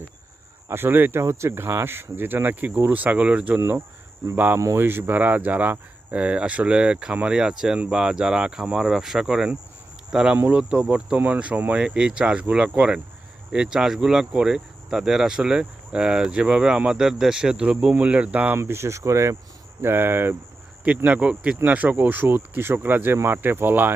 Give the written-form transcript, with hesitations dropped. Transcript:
আসলে এটা হচ্ছে ঘাস, যেটা নাকি গরু ছাগলের জন্য বা মহিষ ভেড়া যারা আসলে খামারি আছেন বা যারা খামার ব্যবসা করেন, তারা মূলত বর্তমান সময়ে এই চাষগুলা করেন। এই চাষগুলা করে তাদের আসলে যেভাবে আমাদের দেশে দ্রব্যমূল্যের দাম, বিশেষ করে কীটনাশক ওষুধ কৃষকরা যে মাঠে ফলায়।